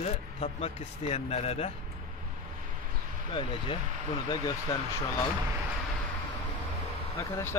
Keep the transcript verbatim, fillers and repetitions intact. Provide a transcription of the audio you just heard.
Tatmak isteyenlere de böylece bunu da göstermiş olalım. Arkadaşlar.